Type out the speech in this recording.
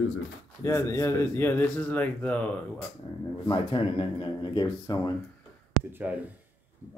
Yeah. This is like the. And it was my turn, and I gave it to someone to try to.